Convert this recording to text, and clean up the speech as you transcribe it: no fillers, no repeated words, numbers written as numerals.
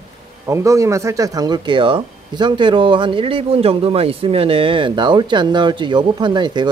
엉덩이만 살짝 담글게요. 이 상태로 한 1, 2분 정도만 있으면은 나올지 안 나올지 여부 판단이 되거든요.